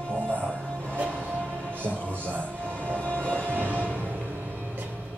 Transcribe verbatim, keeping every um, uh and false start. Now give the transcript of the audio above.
Won't matter. Simple as that.